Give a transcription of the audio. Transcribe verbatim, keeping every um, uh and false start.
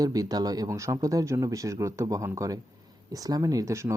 বিদ্যালয় এবং সম্প্রদায়ের জন্য বিশেষ গুরুত্ব বহন করে। ইসলামের নির্দেশনা।